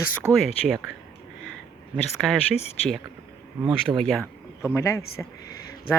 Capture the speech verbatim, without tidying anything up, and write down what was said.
Мирское чи як? Мирская жизнь, чи як? Можливо, я помиляюся.